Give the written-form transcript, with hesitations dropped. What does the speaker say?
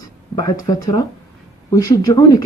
بعد فترة ويشجعونك.